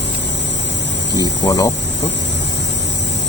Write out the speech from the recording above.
G ขั้วลบปุ๊บ